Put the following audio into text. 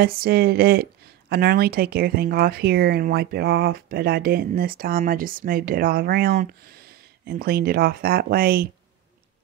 Dusted it. I normally take everything off here and wipe it off, but I didn't this time. I just smoothed it all around and cleaned it off that way.